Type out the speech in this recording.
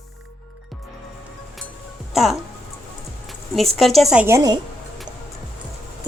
आता विस्करच्या साह्याने.